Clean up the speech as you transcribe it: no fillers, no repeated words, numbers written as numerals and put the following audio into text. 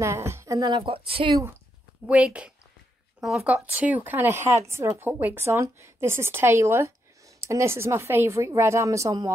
There. And then I've got two wig, well, I've got two kind of heads that I put wigs on. This is Taylor, and this is my favourite red Amazon one.